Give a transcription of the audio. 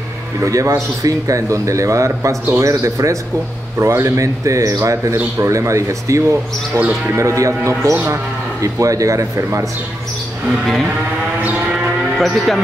Y lo lleva a su finca en donde le va a dar pasto verde fresco, probablemente vaya a tener un problema digestivo o los primeros días no coma y pueda llegar a enfermarse. Muy bien. Prácticamente.